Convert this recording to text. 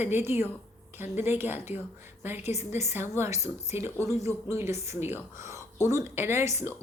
Ne diyor? Kendine gel diyor. Merkezinde sen varsın. Seni onun yokluğuyla sınıyor. Onun enerjisini.